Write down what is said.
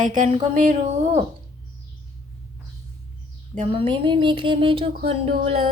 กันก็ไม่รู้ เดี๋ยวมามีไม่มีคลิปให้ทุกคนดูเล